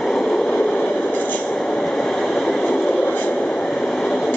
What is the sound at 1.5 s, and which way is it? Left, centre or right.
Train, centre.